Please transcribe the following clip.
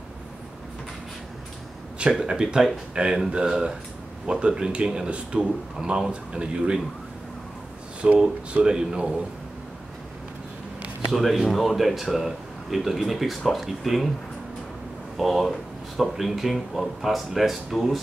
Check the appetite and the water drinking and the stool amount and the urine, so that you know that if the guinea pig stops eating or stop drinking or pass less stools.